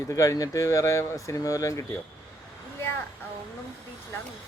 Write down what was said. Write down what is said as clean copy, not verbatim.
ഇത് കഴിഞ്ഞിട്ട് വേറെ സിനിമ വല്ലതും കിട്ടിയോ? ഇല്ല, ഒന്നും കിട്ടിയിട്ടില്ല.